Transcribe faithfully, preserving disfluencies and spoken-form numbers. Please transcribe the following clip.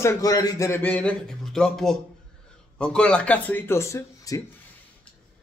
Ancora ridere bene, perché purtroppo ho ancora la cazzo di tosse, sì.